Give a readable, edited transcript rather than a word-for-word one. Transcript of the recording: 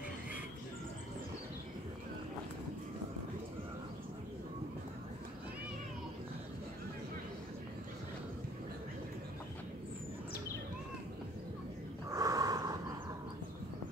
(no speech)